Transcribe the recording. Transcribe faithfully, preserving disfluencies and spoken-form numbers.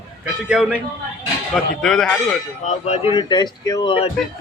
કશું કેવું નહીં તો કીધું તો સારું હતું. પાવભાજીનો ટેસ્ટ કેવો હતો?